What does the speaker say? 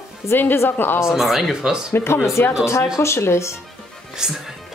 Sehen die Socken aus. Hast du mal reingefasst? Mit Pommes, ja, total kuschelig.